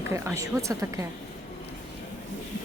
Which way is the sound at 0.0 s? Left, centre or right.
Centre.